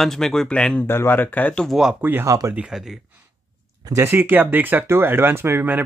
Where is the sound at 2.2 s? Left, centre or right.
Right.